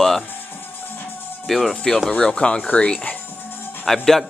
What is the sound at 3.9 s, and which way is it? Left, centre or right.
Speech, centre.